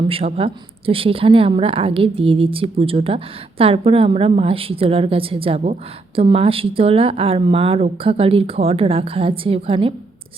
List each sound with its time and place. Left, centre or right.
0.1 s speech: right